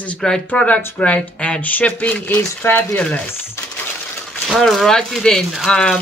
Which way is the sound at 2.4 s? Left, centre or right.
Left.